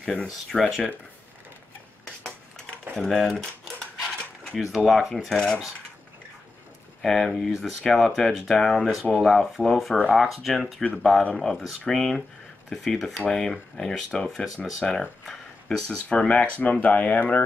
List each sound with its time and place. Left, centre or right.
0.0 s speech: centre
0.5 s speech: centre
3.0 s speech: centre
7.0 s speech: centre
10.8 s speech: centre
11.3 s speech: centre
16.3 s speech: centre